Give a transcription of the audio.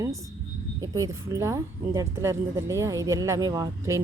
இப்போ இது ஃபுல்லாக இந்த இடத்துல இருந்தது இல்லையா, இது எல்லாமே க்ளீன்.